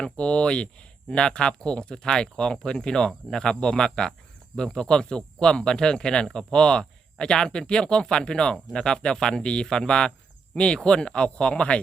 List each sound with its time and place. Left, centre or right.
0.0 s speech: centre